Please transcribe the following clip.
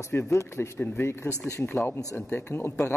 Dass wir wirklich den Weg christlichen Glaubens entdecken und bereit